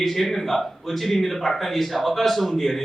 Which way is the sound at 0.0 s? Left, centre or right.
Centre.